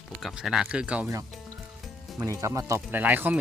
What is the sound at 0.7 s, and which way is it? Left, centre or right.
Speech, right.